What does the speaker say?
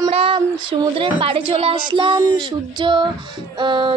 আমরা সমুদ্রের পাড়ে চলে আসলাম। সূর্য।